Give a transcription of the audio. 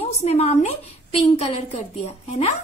उसमें मैम ने pink colour कर दिया है ना।